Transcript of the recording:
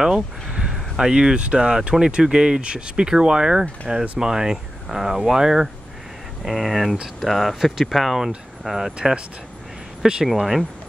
Well. I used 22 gauge speaker wire as my wire and 50-pound test fishing line.